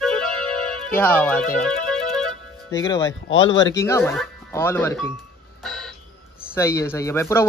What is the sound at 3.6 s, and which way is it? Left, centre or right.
Speech, centre.